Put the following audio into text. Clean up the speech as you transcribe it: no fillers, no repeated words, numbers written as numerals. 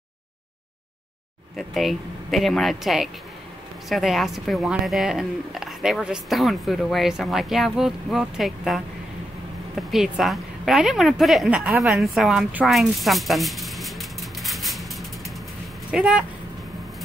That they didn't want to take. So they asked if we wanted it, and they were just throwing food away. So I'm like, yeah, we'll take the pizza. But I didn't want to put it in the oven, so I'm trying something. See that?